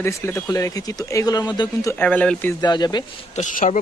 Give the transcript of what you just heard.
ডিসপ্লেতে খুলে রেখেছি। তো এগুলোর মধ্যেও কিন্তু অ্যাভেলেবেল পিস দেওয়া যাবে। তো।